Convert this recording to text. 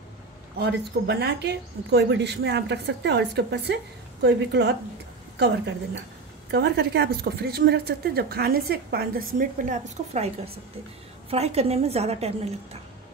और इसको बना के कोई भी डिश में आप रख सकते हैं और इसके ऊपर से कोई भी क्लॉथ कवर कर देना। कवर करके आप इसको फ्रिज में रख सकते हैं। जब खाने से 5-10 मिनट पहले आप इसको फ्राई कर सकते हैं। फ्राई करने में ज़्यादा टाइम नहीं लगता।